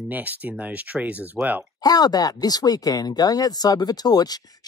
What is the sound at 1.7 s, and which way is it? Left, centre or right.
Speech, left.